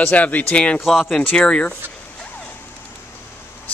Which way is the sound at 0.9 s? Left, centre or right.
Centre.